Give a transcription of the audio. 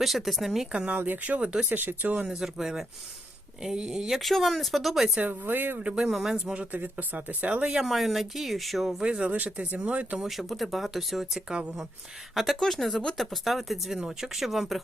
Підпишетесь на мій канал, якщо ви досі ще цього не зробили. Якщо вам не сподобається, ви в будь-який момент зможете відписатися. Але я маю надію, що ви залишитесь зі мною, тому що буде багато всього цікавого. А також не забудьте поставити дзвіночок, щоб вам приходило.